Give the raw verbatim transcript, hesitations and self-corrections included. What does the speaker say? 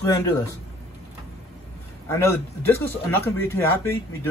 Go ahead and do this. I know the discus are not gonna be too happy me doing.